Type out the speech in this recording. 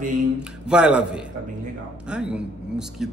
Ver, hein? Vai lá ver. Tá bem legal. Ai, um mosquito.